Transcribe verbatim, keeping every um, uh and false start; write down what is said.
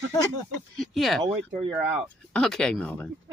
Yeah. I'll wait till you're out. Okay, Melvin.